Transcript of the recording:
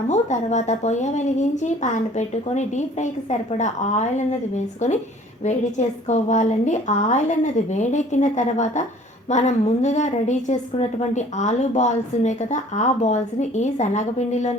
తర్వాత పొయ్యి వెలిగించి పాన్ పెట్టుకొని డీప్ ఫ్రైకి సరిపడా ఆయిల్ అన్నది వేసుకొని వేడి చేసుకోవాలండి. ఆయిల్ అన్నది వేడెక్కిన తర్వాత మనం ముందుగా రెడీ చేసుకున్నటువంటి ఆలు బాల్స్ ఉన్నాయి కదా, ఆ బాల్స్ని ఈ శనగపిండిలో.